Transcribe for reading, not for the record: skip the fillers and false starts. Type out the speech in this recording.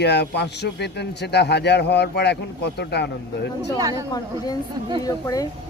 500 পেতেন, সেটা 1000 হওয়ার পর এখন কতটা আনন্দ হচ্ছে? অনেক কনফিডেন্স দিদির ওপরে।